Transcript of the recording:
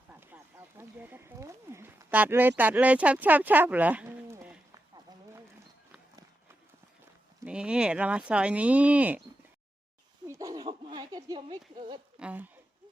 ตัดตัดเอาแป๊บเดียวก็เต็ม ตัดเลยตัดเลยชอบชอบชอบเหรอ ตัดเอาเลย นี่เรามาซอยนี้ มีแต่ดอกไม้กระเทียมไม่เกิด อ่ะ